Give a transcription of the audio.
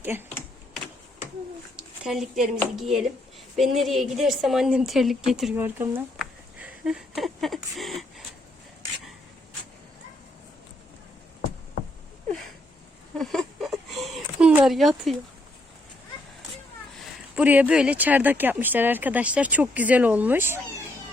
Gel. Terliklerimizi giyelim. Ben nereye gidersem annem terlik getiriyor arkamdan. Bunlar yatıyor. Buraya böyle çardak yapmışlar arkadaşlar. Çok güzel olmuş.